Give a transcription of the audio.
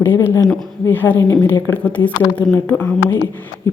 ఇప్పుడే వెళ్ళాను. విహారిని మీరు ఎక్కడికో తీసుకెళ్తున్నట్టు ఆ అమ్మాయి.